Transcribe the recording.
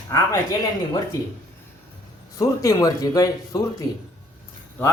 આપણે ચેલેન્જની મરચી, સુરતી મરચી, કઈ સુરતી. તો.